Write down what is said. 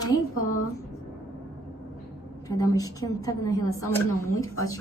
Em pó. Pra dar uma esquentada na relação, mas não muito forte.